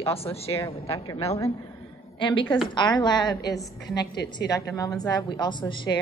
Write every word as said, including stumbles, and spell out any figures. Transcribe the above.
Also share with Doctor Melvin. And because our lab is connected to Doctor Melvin's lab, we also share.